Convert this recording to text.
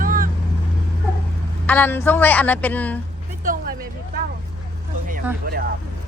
อันนั้นสงสัยอันนั้นเป็น ไม่ตรงไปไหมพี่เป้า ตรงให้อย่างนี้ก็ได้อาบ